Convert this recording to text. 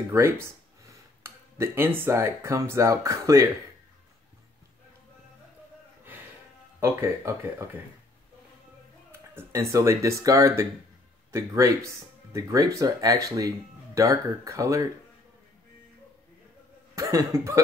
The grapes, the inside comes out clear. Okay. And so they discard the grapes. The grapes are actually darker colored, but